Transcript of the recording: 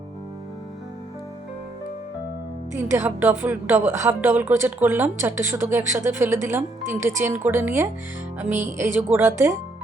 তিনটে half double crochet করলাম, চারটে সুতোকে একসাথে ফেলে দিলাম, তিনটে চেন করে নিয়ে আমি এই যে গোড়াতে।